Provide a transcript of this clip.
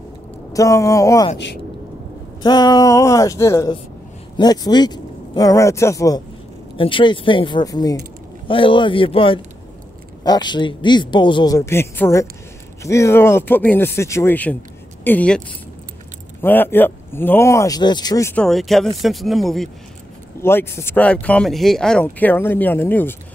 Tell them I watch. Tell them I watch this. Next week, I'm gonna rent a Tesla. And Trey's paying for it for me. I love you, bud. Actually, these bozos are paying for it. These are the ones that put me in this situation. Idiots. Well, yep. No, watch this. True story. Kevin Simpson, the movie. Like, subscribe, comment, hate. I don't care. I'm going to be on the news.